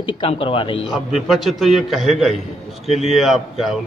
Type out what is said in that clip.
काम करवा रही है। अब विपक्ष तो ये कहेगा ही, उसके लिए आप क्या।